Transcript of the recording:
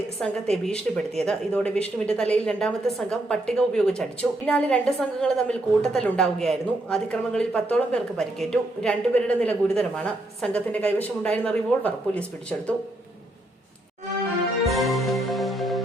സംഘത്തെ ഭീഷണിപ്പെടുത്തിയത്. ഇതോടെ വിഷ്ണുവിന്റെ തലയിൽ രണ്ടാമത്തെ സംഘം പട്ടിക ഉപയോഗിച്ചടിച്ചു. പിന്നാലെ രണ്ട് സംഘങ്ങളും തമ്മിൽ കൂട്ടത്തല്ലുണ്ടാവുകയായിരുന്നു. അതിക്രമങ്ങളിൽ 10ഓളം പേർക്ക് പരിക്കേറ്റു. രണ്ടുപേരുടെ നില ഗുരുതരമാണ്. സംഘത്തിന്റെ കൈവശമുണ്ടായിരുന്ന റിവോൾവർ പോലീസ് പിടിച്ചെടുത്തു.